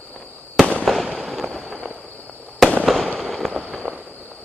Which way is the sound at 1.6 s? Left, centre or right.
Centre.